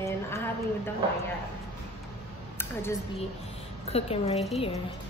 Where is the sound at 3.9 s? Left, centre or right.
Centre.